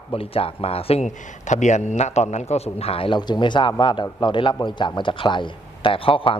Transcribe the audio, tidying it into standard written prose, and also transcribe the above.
บริจาคมา ซึ่งทะเบียนณตอนนั้นก็สูญหายเราจึงไม่ทราบว่าเราได้รับบริจาคมาจากใคร แต่ข้อความ